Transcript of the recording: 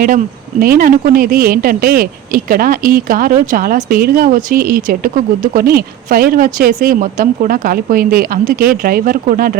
Madam, నేను అనుకునేది ఏంటంటే ఇక్కడ ఈ కారు చాలా స్పీడ్గా వచ్చి ఈ చెట్టుకు గుద్దుకొని ఫైర్ వచ్చేసి మొత్తం కూడా కాలిపోయింది. అందుకే డ్రైవర్ కూడా.